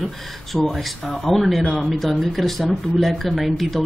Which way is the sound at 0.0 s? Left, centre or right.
Centre.